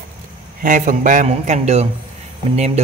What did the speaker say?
2/3 muỗng canh đường. Mình nêm đường.